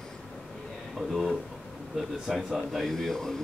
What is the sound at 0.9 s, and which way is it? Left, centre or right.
Speech, centre.